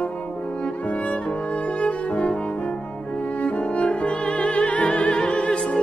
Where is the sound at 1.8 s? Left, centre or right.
Left.